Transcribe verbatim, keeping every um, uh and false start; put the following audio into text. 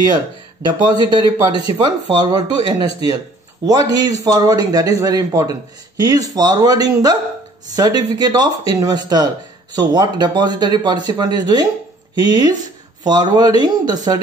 L. Depository participant forward to N S D L. What he is forwarding, that is very important. He is forwarding the certificate of investor. So what depository participant is doing? He is forwarding the certificate.